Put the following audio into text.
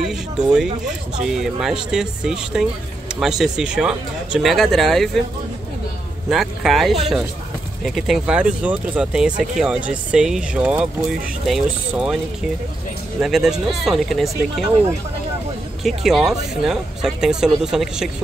X2 de Master System, ó, de Mega Drive, na caixa. E aqui tem vários outros, ó. Tem esse aqui, ó, de 6 jogos. Tem o Sonic. Na verdade não é o Sonic, né? Esse daqui é o Kick Off, né? Só que tem o selo do Sonic, achei que